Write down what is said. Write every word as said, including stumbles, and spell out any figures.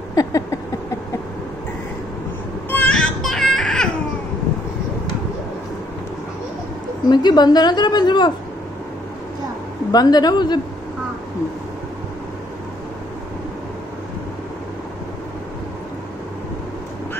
मिंकी बंद है ना तेरा पेंसिल बॉक्स? बंद है ना वो जिप? हाँ।